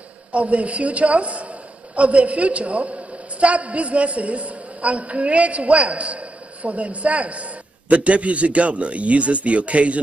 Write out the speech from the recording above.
Of their future, start businesses and create wealth for themselves. The deputy governor uses the occasion.